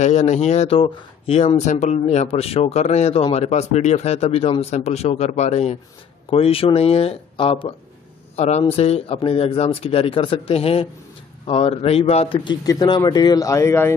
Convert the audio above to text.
है या नहीं है। तो ये हम सैंपल यहाँ पर शो कर रहे हैं, तो हमारे पास PDF है तभी तो हम सैंपल शो कर पा रहे हैं। कोई इशू नहीं है, आप आराम से अपने एग्ज़ाम्स की तैयारी कर सकते हैं। और रही बात कि कितना मटेरियल आएगा।